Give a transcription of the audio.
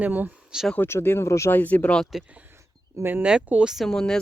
Ще хоч один врожай зібрати. Ми не косимо, не